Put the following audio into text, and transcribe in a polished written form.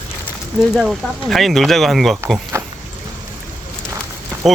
놀자고 까불. 하인 놀자고 하는 것 같고.